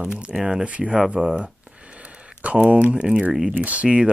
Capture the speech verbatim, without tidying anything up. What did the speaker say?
And if you have a comb in your E D C,